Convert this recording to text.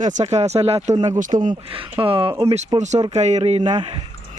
At saka sa lahat na gustong umisponsor kay Rina.